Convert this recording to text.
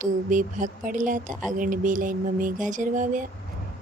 તો બે ભાગ પાડેલા હતા. આગળની બે લાઇનમાં મેં ગાજર વાવ્યા.